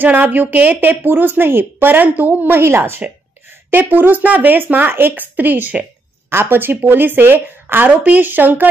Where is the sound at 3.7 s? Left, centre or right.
Right.